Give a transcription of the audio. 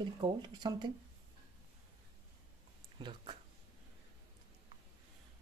Feeling cold or something? Look.